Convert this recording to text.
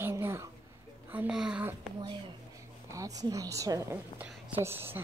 Now I'm at where that's nicer. Just.